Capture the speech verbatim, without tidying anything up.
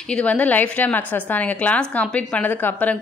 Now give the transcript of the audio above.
இது வந்து life time access தான். நீங்கள் கிளாஸ் கம்ப்ளீட் பண்ணதுக்கு அப்புறம்.